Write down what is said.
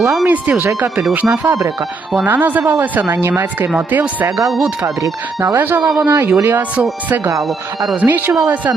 Була в місті вже капелюшна фабрика. Вона називалася на німецький мотив Сегал Гудфабрік. Належала вона Юліасу Сегалу, а розміщувалася